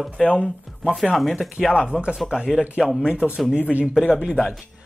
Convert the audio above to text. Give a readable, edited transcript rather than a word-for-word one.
É uma ferramenta que alavanca a sua carreira, que aumenta o seu nível de empregabilidade.